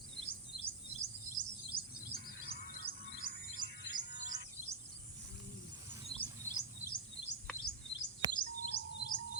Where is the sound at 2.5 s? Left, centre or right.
Left.